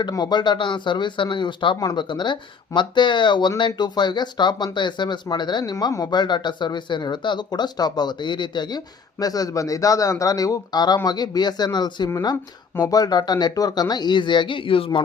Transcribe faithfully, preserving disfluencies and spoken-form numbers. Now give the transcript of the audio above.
Mobile data ಸರ್ವಿಸನ್ನು ನೀವು stop ಮಾಡಬೇಕಂದ್ರೆ ಮತ್ತೆ one nine two ಫೈವ್ಗೆ stop ಅಂತ S M S ಮಾಡಿದರೆ ನಿಮ್ಮ mobile data service ಏನಿರುತ್ತೆ ಅದು ಕೂಡ ಸ್ಟಾಪ್ ಆಗುತ್ತೆ. ಈ ರೀತಿಯಾಗಿ ಮೆಸೇಜ್ ಬಂದಿದೆ. ಇದಾದ ನಂತರ ನೀವು ಆರಾಮಾಗಿ B S N L ಸಿಮ್ನ mobile data ನೆಟ್ವರ್ಕನ್ನು ಈಸಿಯಾಗಿ ಯೂಸ್ ಮಾಡ್ಬೋದು.